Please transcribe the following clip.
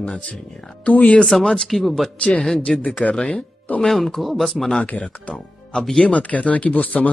चाहिए। तू ये समझ कि वो बच्चे हैं, जिद कर रहे हैं, तो मैं उनको बस मना के रखता हूँ। अब ये मत कहना कि वो समझ।